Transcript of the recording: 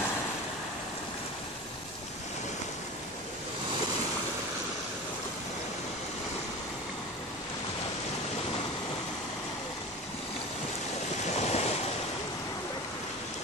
(no speech)